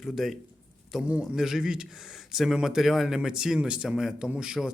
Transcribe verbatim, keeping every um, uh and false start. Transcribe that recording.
Людей. Тому не живіть цими матеріальними цінностями, тому що.